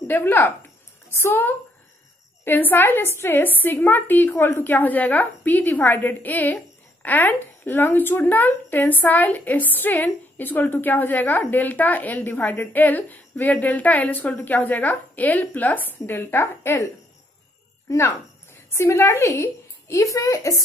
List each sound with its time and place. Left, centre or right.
0.0 s a woman's voice: left